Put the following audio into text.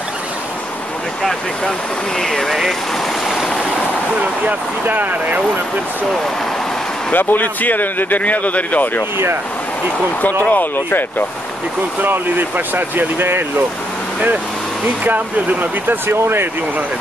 Con le case cantoniere, quello di affidare a una persona la pulizia di un determinato territorio, i controllo, certo, i controlli dei passaggi a livello, in cambio di un'abitazione, di un.